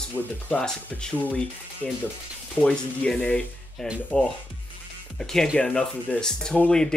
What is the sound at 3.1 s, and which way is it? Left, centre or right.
Speech, left.